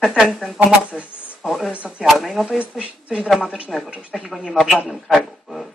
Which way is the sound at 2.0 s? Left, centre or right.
Centre.